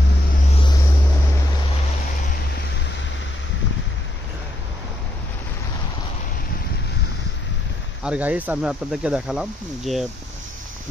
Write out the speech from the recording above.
আর guys, আমি আপনাদেরকে দেখালাম যে।